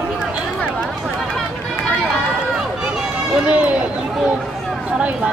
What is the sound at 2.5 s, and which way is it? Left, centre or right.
Run, centre.